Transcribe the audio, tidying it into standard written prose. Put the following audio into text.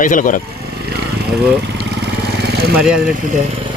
పైసల కొరకు. మర్యాద ఎట్టుంటే.